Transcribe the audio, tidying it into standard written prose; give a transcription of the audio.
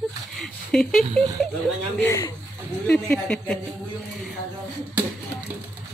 Belum nyambil. Buyung nih, gantiin buyung nih di Instagram.